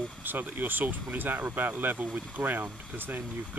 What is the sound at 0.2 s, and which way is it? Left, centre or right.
Speech, right.